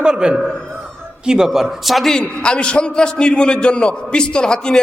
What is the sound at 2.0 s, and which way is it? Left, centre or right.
A man's voice, centre.